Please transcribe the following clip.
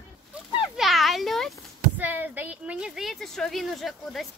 Показалось. Все, мені здається, що він уже кудись.